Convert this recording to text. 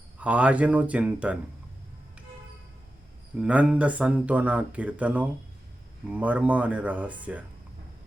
આજનું ચિંતન: નંદ સંતોના કીર્તનો, મર્મ અને રહસ્ય.